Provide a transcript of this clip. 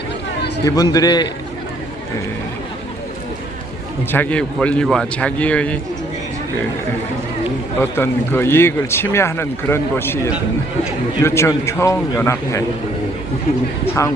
이분들의 자기의 권리와 자기의 어떤 그 이익을 침해하는 그런 곳이 유치원 총연합회.